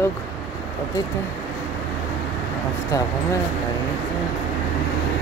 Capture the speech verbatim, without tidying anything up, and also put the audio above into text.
Θα δείτε. Αυτά από μένα, καληνύχτα.